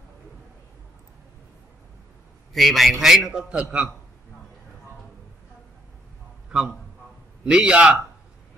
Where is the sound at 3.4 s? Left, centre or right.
Centre.